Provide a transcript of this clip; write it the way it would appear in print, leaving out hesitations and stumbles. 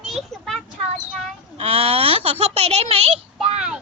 นี่คือบ้านชอนไง อ๋อ ขอเข้าไปได้ไหม ได้